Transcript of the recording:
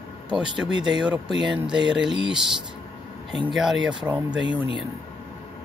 Supposed to be the European, they released Hungary from the Union.